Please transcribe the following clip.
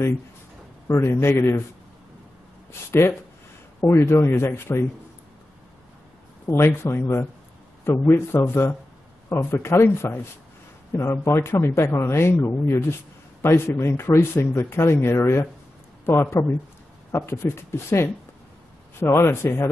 Really a negative step. All you're doing is actually lengthening the width of the cutting face. You know, by coming back on an angle, you're just basically increasing the cutting area by probably up to 50%. So I don't see how